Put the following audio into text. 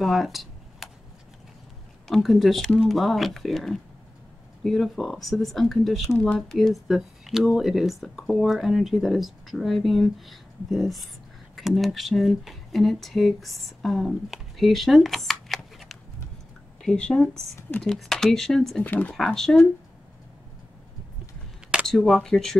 Got unconditional love here. Beautiful. So this unconditional love is the fuel. It is the core energy that is driving this connection, and it takes patience. Patience. It takes patience and compassion to walk your true